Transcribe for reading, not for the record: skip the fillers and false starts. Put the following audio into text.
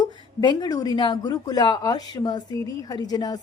ಬೆಂಗಳೂರಿನ ಗುರುಕುಲ ಆಶ್ರಮ ಸೇರಿ ಹರಿಜನ.